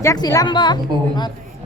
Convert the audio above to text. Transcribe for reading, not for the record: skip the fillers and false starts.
จักสิลำบ่ สมบูรณ์